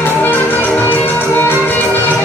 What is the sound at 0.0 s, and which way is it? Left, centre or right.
Music, left.